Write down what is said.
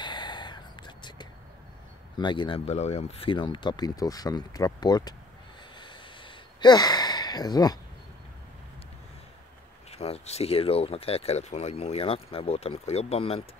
Nem tetszik. Megint ebből olyan finom, tapintósan trappolt. Ja, ez van. Most már a pszichés dolgoknak el kellett volna, hogy múljanak, mert volt, amikor jobban ment.